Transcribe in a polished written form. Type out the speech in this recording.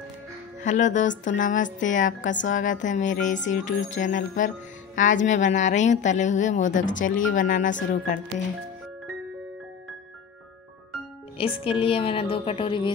Hello दोस्तों, नमस्ते। आपका स्वागत है मेरे इस यूट्यूब चैनल पर। आज मैं बना रही हूँ तले हुए मोदक। चलिए बनाना शुरू करते हैं। इसके लिए मैंने 2 कटोरी।